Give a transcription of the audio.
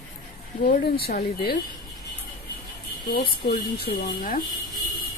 Golden shawl இது, rose கோல்டுன்னு சொல்லுவாங்க.